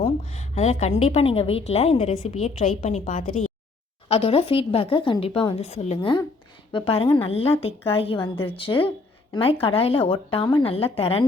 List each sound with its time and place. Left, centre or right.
0.0 s a woman's voice: left